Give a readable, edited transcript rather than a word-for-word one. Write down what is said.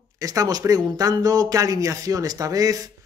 Estamos preguntando qué alineación esta vez.